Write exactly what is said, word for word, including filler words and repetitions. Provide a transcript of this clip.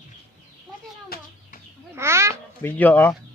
Ha? Video oh.